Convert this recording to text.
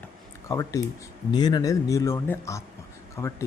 కాబట్టి నేననేది నీలో ఉండే ఆత్మ. కాబట్టి.